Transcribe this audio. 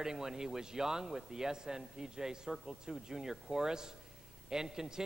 When he was young with the SNPJ Circle 2 Junior Chorus and continued.